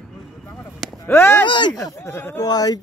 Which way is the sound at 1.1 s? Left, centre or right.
Left.